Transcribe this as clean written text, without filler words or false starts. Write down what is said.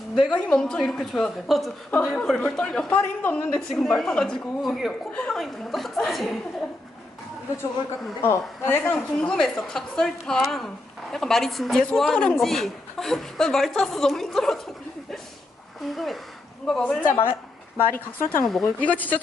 내가 힘 엄청 이렇게 줘야 돼. 맞아. 근데 벌벌 떨려. 팔에 힘도 없는데 지금 말 타가지고. 되게 콧구멍이 너무 따뜻하지. 이거 줘볼까 근데? 어. 나 약간 궁금했어. 각설탕. 약간 말이 진짜 얘 손 떠는 거 좋아하는지. 나 말 타서 너무 힘들어서. 궁금해. 이거 먹을래? 진짜 말이 각설탕을 먹을. 이거 진짜.